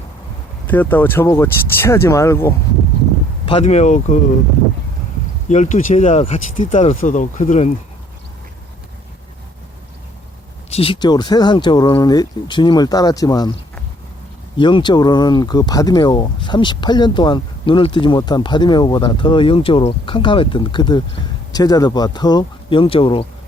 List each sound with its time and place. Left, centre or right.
0.7 s speech: centre
3.4 s speech: left
5.5 s speech: left
10.7 s speech: left
14.6 s speech: centre